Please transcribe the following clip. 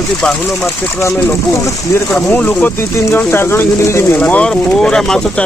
ଯଦି ବାହୁଲ ମାର୍କେଟରୁ ଆମେ ନେବୁ, ମୁଁ ଲୋକ 2 3 ଜଣ 4 ଜଣ ଘିନିକି ଯିବି, ମୋର ପୁରା ମାସ।